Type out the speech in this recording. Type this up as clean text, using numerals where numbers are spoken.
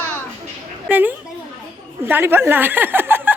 জানি দাঁড়িপাল্লা।